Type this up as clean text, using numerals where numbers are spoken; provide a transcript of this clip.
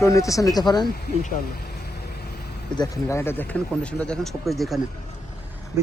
কেউ নিতেছেন, নিতে পারেন ইনশাআল্লাহ। এই দেখেন গাড়িটা, দেখেন কন্ডিশনটা দেখেন, সব কিছু দেখে নেন।